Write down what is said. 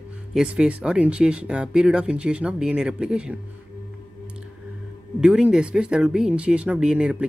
S phase or initiation period of initiation of DNA replication. During the S phase, there will be initiation of DNA replication.